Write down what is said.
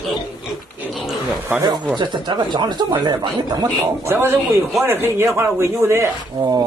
这个讲的这么来吧？你怎么捣？这个是喂活的，给你还喂牛奶。哦。